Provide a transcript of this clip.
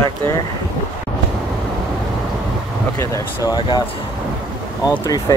Back there. Okay, there. So I got all three